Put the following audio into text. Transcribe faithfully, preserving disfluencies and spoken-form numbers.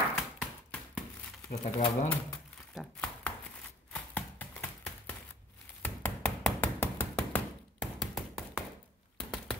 Já tá gravando? Tá.